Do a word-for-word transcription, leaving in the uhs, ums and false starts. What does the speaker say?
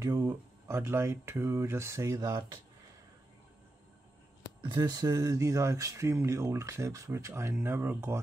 I'd like to just say that this is these are extremely old clips which I never got.